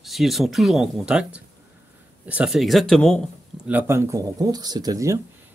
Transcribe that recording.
S'ils sont toujours en contact, ça fait exactement la panne qu'on rencontre, c'est-à-dire